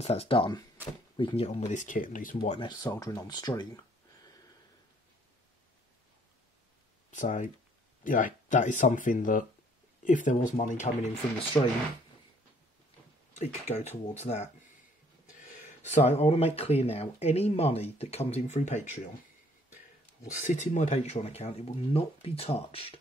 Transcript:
Once that's done, we can get on with this kit and do some white metal soldering on stream. So, yeah, that is something that if there was money coming in from the stream, it could go towards that. So I want to make clear now, any money that comes in through Patreon will sit in my Patreon account. It will not be touched.